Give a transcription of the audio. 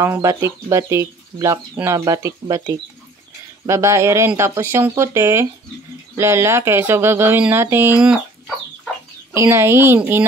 Ang batik-batik, black na batik-batik. Babae rin. Tapos yung puti, lalaki. So, gagawin nating inahin.